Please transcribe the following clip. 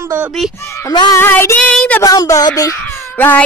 Bumblebee. I'm riding the bumblebee.